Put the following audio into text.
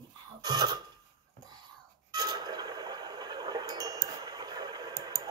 Out. What the hell?